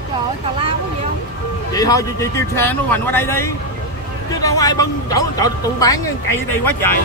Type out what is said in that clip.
Trời ơi, tào lao quá vậy không? Chị thôi chị kêu xe nó hoành qua đây đi. Chứ đâu ai bưng chỗ tụi bán cây đây quá trời.